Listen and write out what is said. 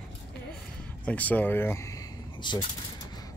I think so, yeah. Let's see.